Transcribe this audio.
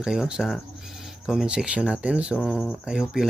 Kayo sa comment section natin. So, I hope you